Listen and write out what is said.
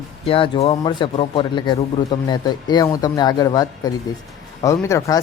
ક્યાં જોવા મળશે પ્રોપર, એટલે કે રૂબરૂ તમને, તો એ હું તમને આગળ વાત કરી દઈશ. હવે મિત્રો, ખાસ.